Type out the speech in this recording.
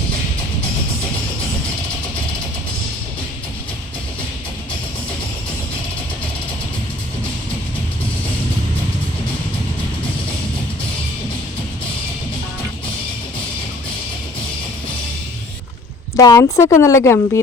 ഡാൻസൊക്കെ നല്ല ഗംഭീര.